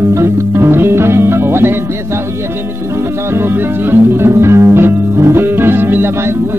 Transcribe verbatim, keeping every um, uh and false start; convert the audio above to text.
O waɗa hen deux cent uji e temedde ɗiɗi mbuɗu tawa ko beltiɗo. Bisimilla ma e.